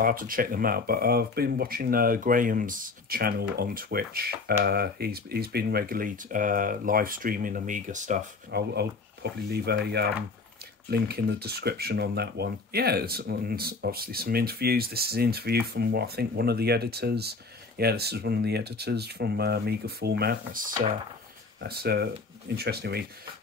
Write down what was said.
I have to check them out. But I've been watching Graham's channel on Twitch. He's been regularly live streaming Amiga stuff. I'll probably leave a link in the description on that one. Yeah, and obviously some interviews. This is an interview from, I think, one of the editors. Yeah, this is one of the editors from Amiga Format. That's interesting read.